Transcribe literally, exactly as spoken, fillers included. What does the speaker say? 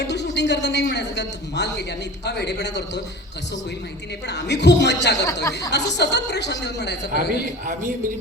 तू shooting करताना नाही म्हणायचं का धमाल केली आम्ही, इतका वेडेपणा करतोय, कसं होईल माहिती नाही, पण आम्ही खूप मज्जा करतोय, असं सतत प्रशांत देऊन म्हणायचं. आम्ही आम्ही म्हणजे.